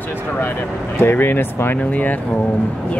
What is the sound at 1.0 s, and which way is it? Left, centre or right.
Speech, left.